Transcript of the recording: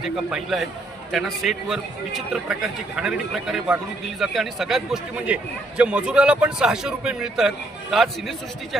जे का महिला आहेत त्यांना सेटवर विचित्र प्रकारची घाणेरडी प्रकारे वागणूक दिली जाते. आणि सगळ्यात गोष्टी म्हणजे जे मजुराला पण 600 रुपये मिळतात, तर आज सिनेसृष्टीच्या.